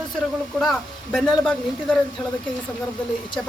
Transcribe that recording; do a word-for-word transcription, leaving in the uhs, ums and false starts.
ಸದಸ್ಯರುಗಳು ಕೂಡ ಬೆನ್ನೆಲುಬಾಗಿ ನಿಂತಿದ್ದಾರೆ ಅಂತ ಹೇಳೋದಕ್ಕೆ ಈ ಸಂದರ್ಭದಲ್ಲಿ ಇಚ್ಛೆ.